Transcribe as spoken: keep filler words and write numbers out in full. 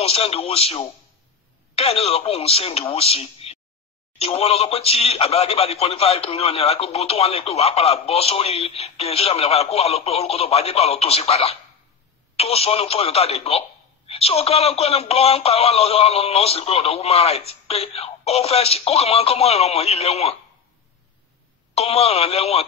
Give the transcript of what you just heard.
Òun send owó sí o. Kẹ́hìndé sọ pé òun send owó sí. Ìwọ lọ sọ pé tí Àgbàlá Gabriel di forty five million naira, pé gbogbo tó wà lẹ́yìn pé wàá padà bọ́ sórí social media padà, kó wà lọ pé orúkọ tó bàjẹ́ pàlọ́ tó sí padà tó sọ ní fún ìyọ̀tà dé gbọ́. So kí wọ́n kọ́ ẹni gbọ́ wọn pa wọn lọ wọn lọ lọ sí pé ọ̀dọ̀ woman rights pé ó fẹ́ kó kàn máa kọ́ mọ́ ìràn ọmọ yìí lẹ́wọ̀n, kó mọ́ ìràn lẹ́wọ̀n.